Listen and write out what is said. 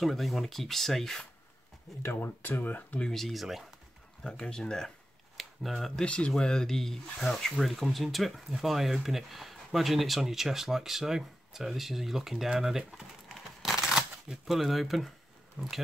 Something that you want to keep safe, you don't want to lose easily. That goes in there. Now this is where the pouch really comes into it. If I open it, imagine it's on your chest like so. So this is you looking down at it. You pull it open. Okay.